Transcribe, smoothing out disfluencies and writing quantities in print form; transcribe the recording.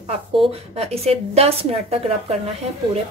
आपको इसे 10 मिनट तक रब करना है पूरे।